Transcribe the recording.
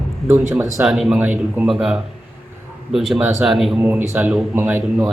Doon siya masasanay mga idol, kumbaga doon siya masasanay humuni sa loob mga idol, no.